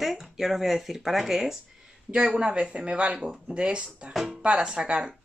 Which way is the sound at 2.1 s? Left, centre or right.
Centre.